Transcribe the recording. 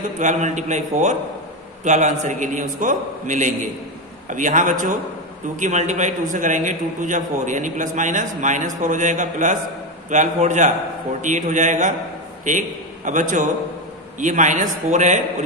तो 12 multiply 4 12 answer के लिए उसको मिलेंगे। अब यहाँ बच्चों 2 की मल्टीप्लाई 2 से करेंगे, 2 2 जा 4, यानी plus minus minus 4 हो जाएगा, प्लस 12 4 जा 48 हो जाएगा। ठीक, अब बच्चों ये माइनस 4 है और।